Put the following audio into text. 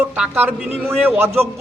টাকার বিনিময়ে অযোগ্য।